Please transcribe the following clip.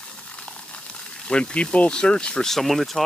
When people search for someone to talk